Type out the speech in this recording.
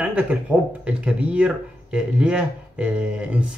عندك الحب الكبير ليه.